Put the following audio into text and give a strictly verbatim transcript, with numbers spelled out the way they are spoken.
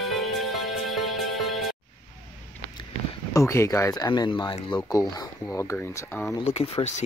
Okay guys, I'm in my local Walgreens. I'm looking for a